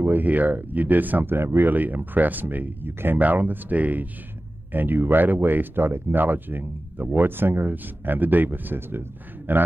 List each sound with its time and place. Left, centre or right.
0.2 s speech: right
1.3 s speech: right
1.7 s speech: right
2.9 s speech: right
3.2 s speech: right
4.7 s speech: right